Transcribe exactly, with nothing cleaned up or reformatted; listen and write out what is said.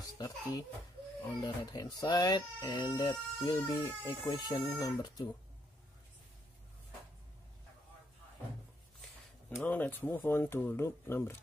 thirty on the right hand side, and that will be equation number two. Now let's move on to loop number